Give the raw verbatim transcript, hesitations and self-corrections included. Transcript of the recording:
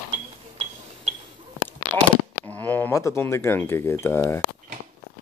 あ、もうまた飛んでくやんけ、携帯。